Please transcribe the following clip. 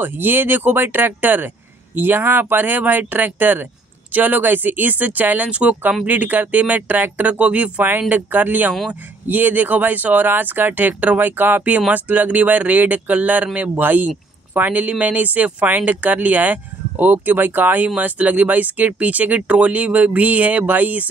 ये देखो भाई ट्रैक्टर यहाँ पर है भाई ट्रैक्टर। चलो गाइस इस चैलेंज को कंप्लीट करते मैं ट्रैक्टर को भी फाइंड कर लिया हूँ। ये देखो भाई स्वराज का ट्रैक्टर भाई काफ़ी मस्त लग रही है भाई रेड कलर में भाई। फाइनली मैंने इसे फाइंड कर लिया है। ओके भाई काफ़ी मस्त लग रही है भाई, इसके पीछे की ट्रॉली भी है भाई। इस।